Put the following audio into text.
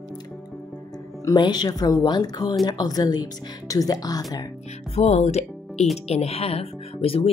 Measure from one corner of the lips to the other. Fold it in half with